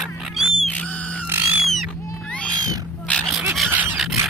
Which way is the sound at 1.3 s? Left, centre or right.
Right.